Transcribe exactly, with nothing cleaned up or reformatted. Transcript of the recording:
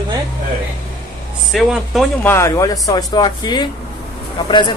Né? É. Seu Antônio Mário, olha só, estou aqui apresentando.